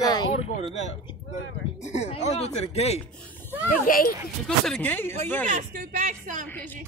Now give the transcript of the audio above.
I want to go to that. I want to go to the gate. The gate? Let's go to the gate. Well, you gotta scoot back some because you.